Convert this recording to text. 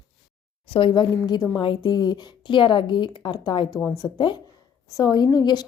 So ಇವಾಗ ನಿಮಗಿದು ಮಾಹಿತಿ ಕ್ಲಿಯರಾಗಿ ಅರ್ಥ ಆಯಿತು ಅನಿಸುತ್ತೆ. ಸೊ ಇನ್ನು ಎಷ್ಟು.